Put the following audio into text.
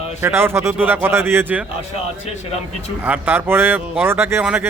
সেটাও শতদ্রুদা কথা দিয়েছে, আশা আছে সেরকম কিছু। আর তারপরে পরোটাকে অনেকে।